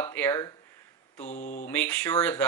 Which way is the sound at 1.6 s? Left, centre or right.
Centre.